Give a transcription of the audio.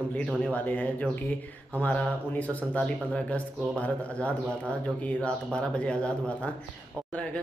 Complete होने वाले हैं, जो कि हमारा 1947 15 अगस्त को भारत आज़ाद हुआ था, जो कि रात 12 बजे आज़ाद हुआ था। और 15 अगस्त।